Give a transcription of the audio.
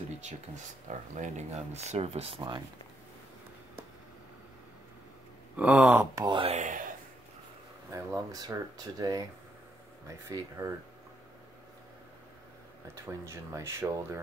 Chickens are landing on the service line. Oh boy. My lungs hurt today. My feet hurt. A twinge in my shoulder.